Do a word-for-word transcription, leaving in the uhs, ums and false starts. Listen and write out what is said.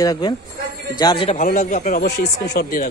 রাখবেন, যার যেটা ভালো লাগবে আপনারা অবশ্যই স্ক্রিনশট দিয়ে রাখবেন।